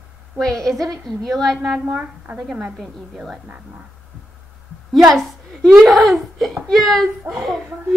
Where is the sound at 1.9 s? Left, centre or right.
Right.